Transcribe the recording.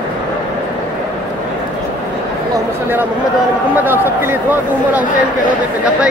अल्लाहुम्मा सल्ली अला मुहम्मद व आले मुहम्मद। आप सबके लिए दुआ को मौला हुसैन के रोज़े पे लब्बैक।